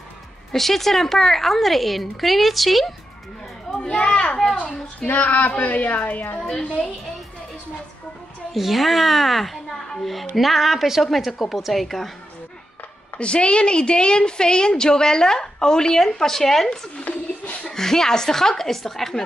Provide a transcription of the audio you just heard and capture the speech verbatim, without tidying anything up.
Er zitten er een paar andere in. Kunnen jullie het zien? Oh, ja. Na-apen, ja, ja. Uh, mee eten is met koppelteken. Ja. En na-apen. Na-apen is ook met een koppelteken. Zeeën, ideeën, veeën, Joelle, oliën, patiënt. Ja, is toch ook, is toch echt met